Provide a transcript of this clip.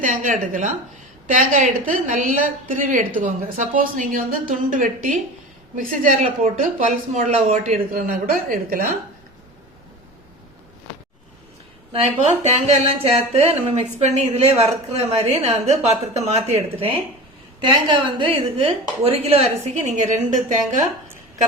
தேங்காய் எடுக்கலாம். தேங்காய் எடுத்து நல்லா திருவி எடுத்துக்கோங்க. சப்போஸ் நீங்கள் வந்து துண்டு வெட்டி மிக்சி ஜாரில் போட்டு பல்ஸ் மோடில் ஓட்டி எடுக்கிறனா கூட எடுக்கலாம். நான் இப்போ தேங்காய் எல்லாம் சேர்த்து நம்ம மிக்ஸ் பண்ணி இதிலே வறுக்கிற மாதிரி நான் வந்து பாத்திரத்தை மாற்றி எடுத்துட்டேன். தேங்காய் வந்து இதுக்கு 1 கிலோ அரிசிக்கு நீங்கள் 2 தேங்காய்.